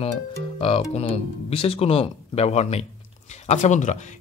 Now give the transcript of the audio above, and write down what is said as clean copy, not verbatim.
কোনো বিশেষ কোনো ব্যবহার নেই। আচ্ছা বন্ধুরা,